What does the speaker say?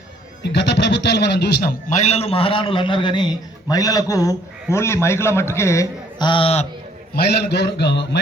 గత ప్రభుత్వాలు మనం చూసినాం, మహిళలు మహారాణులు అన్నారు, కానీ మహిళలకు ఓన్లీ మైకుల మట్టుకే మహిళలు.